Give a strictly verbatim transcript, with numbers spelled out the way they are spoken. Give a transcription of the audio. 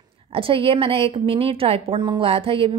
अच्छा, ये मैंने एक मिनी ट्राइपॉड मंगवाया था, ये भी।